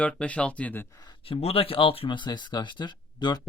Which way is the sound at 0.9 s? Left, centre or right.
Left.